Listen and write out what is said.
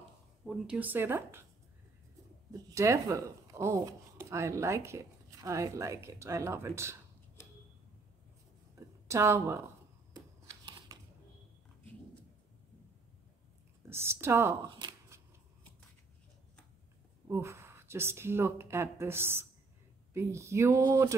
Wouldn't you say that? The Devil. Oh, I like it. I like it. I love it. The Tower. The Star. Oof, just look at this beautiful.